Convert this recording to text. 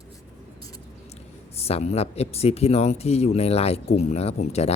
สำหรับ FC พี่น้องที่อยู่ในไลน์กลุ่มนะครับผมจะได้